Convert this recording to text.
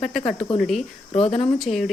కట్టుకొనుడి, రోదనము చేయుడి.